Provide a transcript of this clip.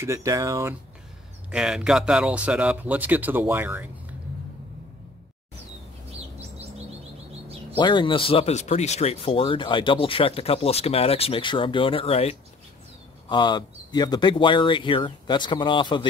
It down and got that all set up. Let's get to the wiring. Wiring this up is pretty straightforward. I double checked a couple of schematics, make sure I'm doing it right. You have the big wire right here. That's coming off of